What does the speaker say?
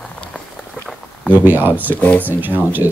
There will be obstacles and challenges.